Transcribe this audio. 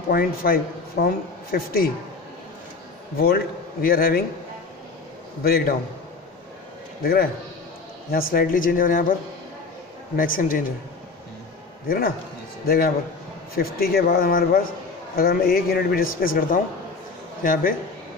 0.5 from 50 volt we are having breakdown. दिख रहा है यहाँ स्लाइटली चेंज है और यहाँ पर मैक्सिमम चेंज है, दिख रहा है ना? देखो यहाँ पर 50 के बाद हमारे पास अगर मैं एक यूनिट भी डिस्प्लेस करता हूँ तो यहाँ पे।